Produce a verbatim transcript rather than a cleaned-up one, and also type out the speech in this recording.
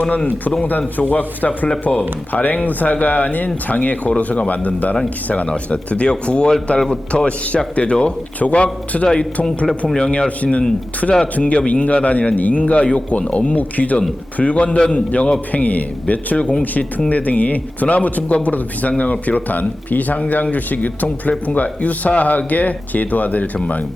는 부동산 조각 투자 플랫폼 발행사가 아닌 장외 거래소가 만든다는 기사가 나왔습니다. 드디어 구월 달부터 시작되죠. 조각 투자 유통 플랫폼을 영위할 수 있는 투자 중개업 인가 단위는 인가 요건, 업무 기준, 불건전 영업행위, 매출 공시 특례 등이 두나무 증권브로커 비상장을 비롯한 비상장 주식 유통 플랫폼과 유사하게 제도화될 전망입니다.